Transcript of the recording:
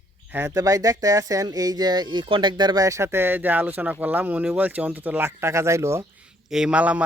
হ্যাঁ, তো ভাই দেখতে আছেন এই যে এই কন্ট্রাক্টর ভাইয়ের সাথে যে আলোচনা করলাম, উনি বলছে অন্তত লাখ টাকা যাইলো এই মালামাল।